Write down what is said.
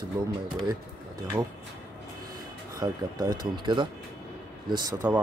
اللي هم يبقوا إيه. ادي اهو الخارجة بتاعتهم كده لسه طبعا.